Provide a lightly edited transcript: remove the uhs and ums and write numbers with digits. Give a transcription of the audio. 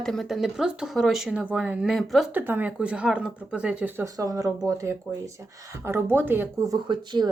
Матимете не просто хороші новини, не просто там якусь гарну пропозицію стосовно роботи якоїсь, а роботи, яку ви хотіли.